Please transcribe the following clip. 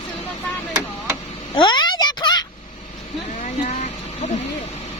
ซื้อรถบ้านเลยเหรอ เอ้ย อย่าเคาะ